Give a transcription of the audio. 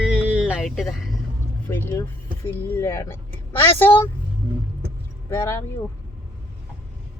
ഫുള്ളായിട്ട് ഫില്ലാണ്. മാസവും, where are you?